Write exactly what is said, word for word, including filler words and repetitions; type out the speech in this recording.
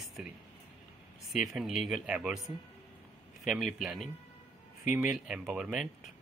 Three, safe and legal abortion, family planning, female empowerment.